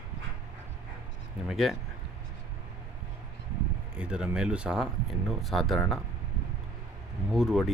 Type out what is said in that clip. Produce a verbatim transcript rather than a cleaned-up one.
ನಿಮಗೆ ಇದರ ಮೇಲೂ ಸಹ ಇನ್ನೂ ಸಾಧಾರಣ ಮೂರು ಅಡಿ.